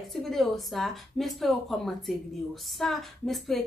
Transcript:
Ti videyo sa, m espere w kòmante videyo sa, m espere.